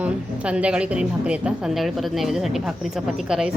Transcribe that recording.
संध्याकाळी करीन भाकरी. आता संध्याकाळी परत नैवेद्यासाठी भाकरी चपाती करावीच.